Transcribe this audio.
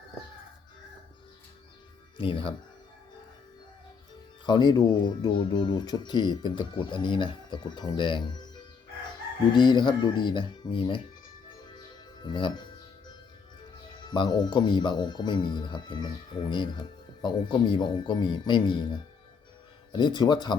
นี่นะครับ คราวนี้ดูชุดที่เป็นตะกรุดอันนี้นะตะกรุดทองแดง ดูดีนะครับ ดูดีนะ มีไหม เห็นไหมครับ บางองค์ก็มีบางองค์ก็ไม่มีนะครับ เห็นไหมองค์นี้นะครับ บางองค์ก็มีบางองค์ก็มีไม่มีนะ อันนี้ถือว่าทำ